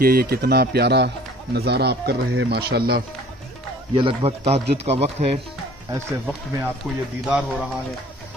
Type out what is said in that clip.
ये कितना प्यारा नज़ारा आप कर रहे हैं माशाअल्लाह। ये लगभग तहज्जुद का वक्त है, ऐसे वक्त में आपको ये दीदार हो रहा है।